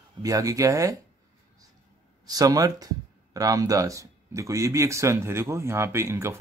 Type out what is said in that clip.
अभी आगे क्या है, समर्थ रामदास। देखो ये भी एक संत है, देखो यहाँ पे इनका।